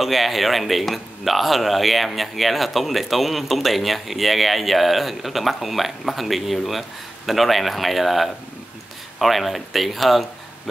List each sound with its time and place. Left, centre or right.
0.0 s speech: centre